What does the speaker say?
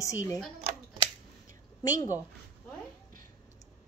Sili. Anong prutas? Mango. What?